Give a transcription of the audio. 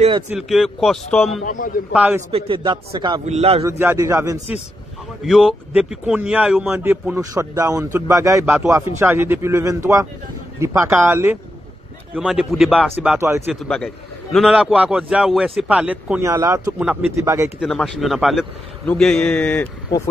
Semblerait-il ke Custom pa respekte dat 5 avril la, jodi a deja 26. Yo, depi kounye a, yo mande pou nou shut down tout bagay, bato a fin chaje depi le 23, li pa ka ale. Yo mande pou debarase bato a, retire tout bagay. Nou nan lakou Akòdya, ou wè se palèt kounye a la, tout moun ap mete bagay ki te nan machin yo nan palèt. Nou genyen konfrè.